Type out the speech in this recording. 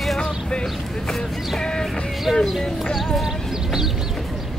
Your face, it just tears me up inside.